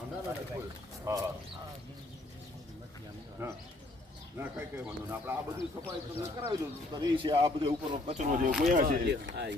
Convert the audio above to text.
ના, ના, હા, ના ના, કઈ કઈ વાંધો ના. આપણે આ બધું સફાઈ તમને કરાવી દઉં. કરી છે. આ બધો ઉપરનો કચરો જે ગયા છે.